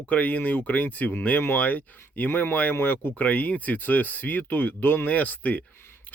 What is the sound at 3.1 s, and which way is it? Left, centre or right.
Speech, left.